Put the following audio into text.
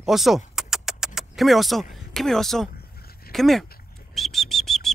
Oso. Come here, Oso. Come here, Oso. Come here. Psst, psst, psst, psst.